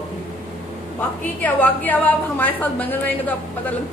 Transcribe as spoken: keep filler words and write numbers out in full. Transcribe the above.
बाकी क्या, बाकी अब आप हमारे साथ बने रहेंगे तो आपको पता लग।